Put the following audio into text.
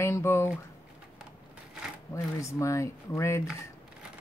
Rainbow. Where is my red?